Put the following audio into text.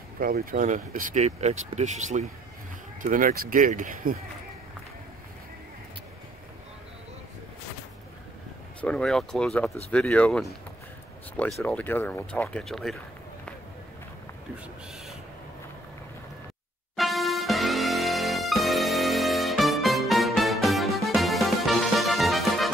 Probably trying to escape expeditiously to the next gig. So anyway, I'll close out this video and splice it all together, and we'll talk at you later. Deuces.